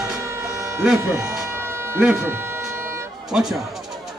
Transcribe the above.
Level. Level. Watch out.